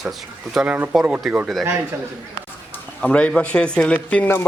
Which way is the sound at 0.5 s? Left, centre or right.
Centre.